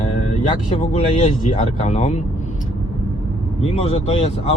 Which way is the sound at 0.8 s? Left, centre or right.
Centre.